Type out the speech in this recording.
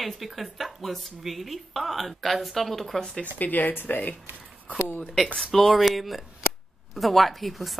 Because that was really fun. Guys, I stumbled across this video today called Exploring the White People Side.